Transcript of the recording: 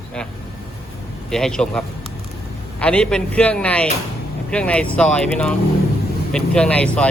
นะ เดี๋ยวให้ชมครับ อันนี้เป็นเครื่องใน เครื่องในซอยพี่น้อง เป็นเครื่องในซอย